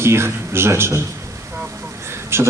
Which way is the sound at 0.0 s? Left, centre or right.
Right.